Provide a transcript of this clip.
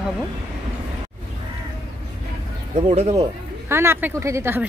হব। দেবো, উঠে দেবো? হ্যাঁ না, আপনাকে উঠে দিতে হবে।